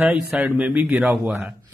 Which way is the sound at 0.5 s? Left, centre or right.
Right.